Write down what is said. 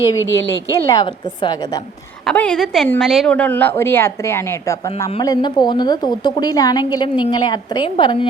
വീഡിയോയിലേക്ക് എല്ലാവർക്കും സ്വാഗതം. അപ്പോൾ ഇത് തെന്മലയിലൂടെയുള്ള ഒരു യാത്രയാണ് കേട്ടോ. അപ്പം നമ്മൾ ഇന്ന് പോകുന്നത് തൂത്തുക്കുടിയിലാണെങ്കിലും നിങ്ങളെ അത്രയും പറഞ്ഞ്